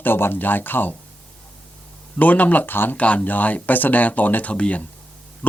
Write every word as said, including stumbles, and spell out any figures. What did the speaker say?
แต่วันย้ายเข้า โดยนำหลักฐานการย้ายไปแสดงต่อในทะเบียน